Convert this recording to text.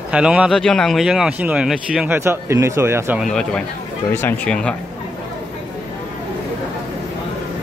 台东发车就南回线港新竹园的区间快车，营内收要3分钟913区间快。